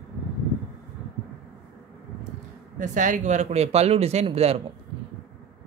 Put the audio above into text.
இந்த சாரீக்கு வரக்கூடிய பல்லு டிசைன் இப்படி தான் இருக்கும்.